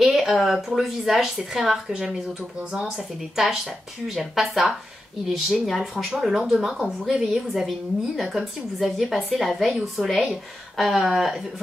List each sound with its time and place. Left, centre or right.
0.0 s a woman's voice: centre